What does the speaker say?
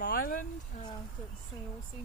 Island. Don't say all.